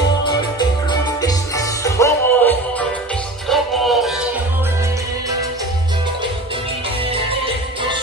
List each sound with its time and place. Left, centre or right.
0.3 s music: centre
7.1 s music: centre